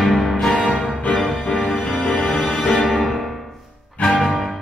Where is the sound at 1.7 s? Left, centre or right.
Left.